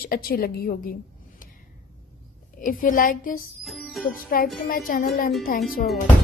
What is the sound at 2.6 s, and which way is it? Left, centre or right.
Speech, left.